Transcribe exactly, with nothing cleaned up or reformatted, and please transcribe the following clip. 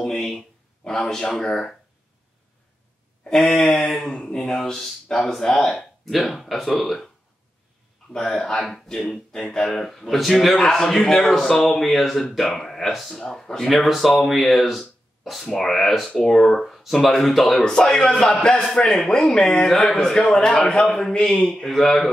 Me when I was younger. And, you know, just, that was that. Yeah, absolutely. But I didn't think that it was But you never, you never saw me as a dumbass. No, of course You never saw me as a smartass or somebody who thought they were. Saw you as my best friend and wingman Exactly, who was going out and exactly. helping me. Exactly.